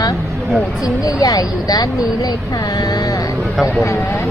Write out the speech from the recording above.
หมูชิ้นใหญ่ๆอยู่ด้านนี้เลยค่ะ ข้างบน นะคะ